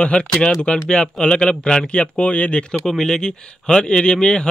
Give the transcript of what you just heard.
हर किराना दुकान पे आप अलग अलग ब्रांड की आपको ये देखने को मिलेगी। हर एरिया में।